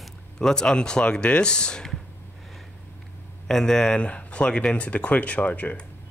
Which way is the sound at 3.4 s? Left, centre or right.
Centre.